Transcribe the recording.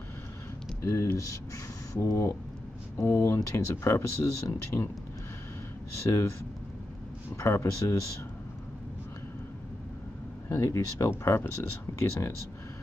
Is for all intensive purposes. How the heck do you spell purposes? I'm guessing it's